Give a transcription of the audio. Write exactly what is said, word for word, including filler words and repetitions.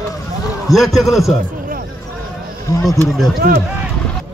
Yakka qilasan. Umuman ko'rinmayapti-ku.